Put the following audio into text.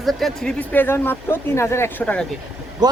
টাকা three piece পেয়ে যাবেন মাত্র 3100 টাকা দিয়ে।